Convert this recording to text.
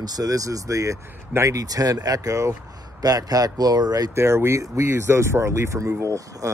So this is the 9010 Echo backpack blower right there. We use those for our leaf removal.